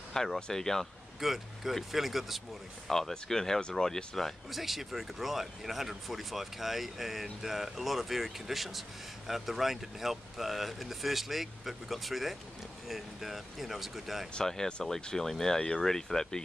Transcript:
Hey Ross, how you going? Good, good. Feeling good this morning. Oh, that's good. How was the ride yesterday? It was actually a very good ride, you know, 145k and a lot of varied conditions. The rain didn't help in the first leg, but we got through that, and you know, it was a good day. So how's the legs feeling now? You're ready for that big